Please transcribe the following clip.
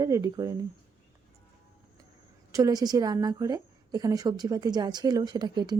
Ready করে নিই। চলে এসেছি রান্নাঘরে। এখানে সবজিপাতি যা ছিল সেটা কেটে।